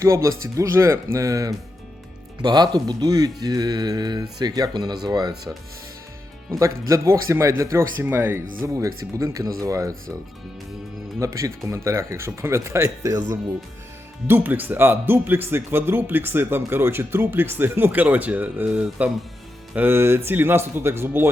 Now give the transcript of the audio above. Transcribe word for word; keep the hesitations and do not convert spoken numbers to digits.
Області дуже е, багато будують е, цих, як вони називаються? Ну так, для двох сімей, для трьох сімей. Забув, як ці будинки називаються. Напишіть в коментарях, якщо пам'ятаєте, я забув. Дуплекси, а, дуплекси, квадруплекси, там, коротше, труплекси. Ну, коротше, е, там е, цілі нас тут як з Оболоні.